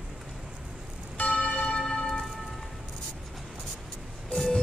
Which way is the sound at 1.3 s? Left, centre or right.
Left.